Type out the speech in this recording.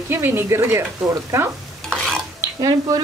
Vinegar ചേർത്ത് കൊടുക്കാം. ഞാനിപ്പോൾ ഒരു